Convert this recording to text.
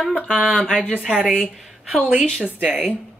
I just had a hellacious day.